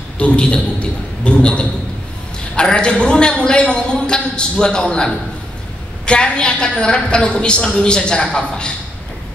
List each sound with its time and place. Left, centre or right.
0.2 s a woman's voice: left
6.0 s a woman's voice: centre